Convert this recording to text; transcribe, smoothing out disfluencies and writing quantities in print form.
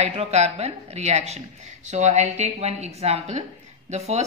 Hydrocarbon reaction. So I'll take one example. The first